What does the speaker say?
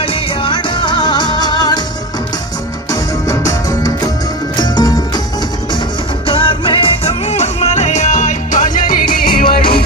കളിയാടാൻ. കാർമേഘം മലയായി പഞ്ഞരികിൽ വരും.